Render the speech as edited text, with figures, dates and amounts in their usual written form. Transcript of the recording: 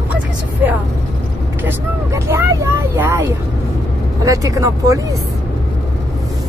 بقيت كنشوف فيها، قلت لها شنو؟ قالت لي هيا هيا هيا على تكنوبوليس.